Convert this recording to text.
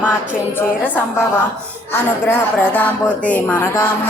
కామాక్షిం క్షీరసంభవాం అనుగ్రహప్రదాం బుద్ధి మనగాం.